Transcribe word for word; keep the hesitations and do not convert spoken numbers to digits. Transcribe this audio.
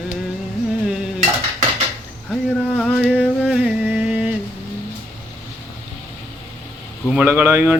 ഹൈറായവനെ. കുമളകളായി.